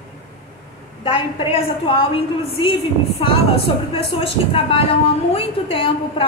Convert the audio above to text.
Da empresa atual, inclusive me fala sobre pessoas que trabalham há muito tempo para